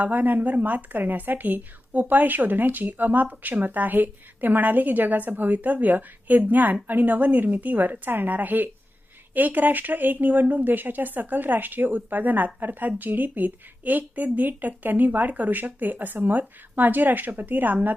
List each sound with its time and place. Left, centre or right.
0.0 s a woman's voice: right